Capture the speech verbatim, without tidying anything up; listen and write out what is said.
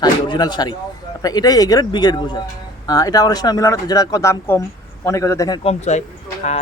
Sari, original sari. আপনার এটাই A grade B grade বোঝায়। আহ, এটা অনেক সময় মেলানো, যেটা ক- দাম কম, অনেক হয়তো দেখেন কম চাই। আর।